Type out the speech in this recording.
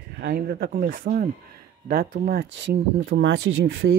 Ainda tá começando a dar tomatinho, no tomate de enfeite.